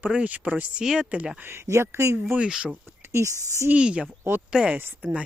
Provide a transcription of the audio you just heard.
Притч про сіятеля, який вийшов і сіяв оте.